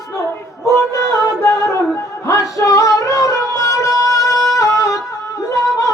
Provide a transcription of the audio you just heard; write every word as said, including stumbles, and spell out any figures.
গুনাহগারুল হাশরর মাড়ত।